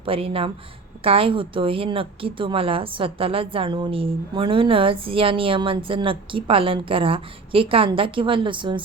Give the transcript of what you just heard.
परिणाम काय होतो हे नक्की तुम्हाला स्वतःलाच जाणवून येईल. म्हणूनच या नियमांचं नक्की पालन करा की कांदा किंवा लसूण.